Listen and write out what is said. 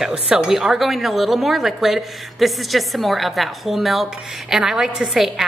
So we are going a little more liquid. This is just some more of that whole milk. And I like to say